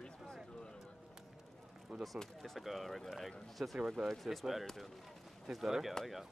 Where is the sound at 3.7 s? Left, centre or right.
Centre.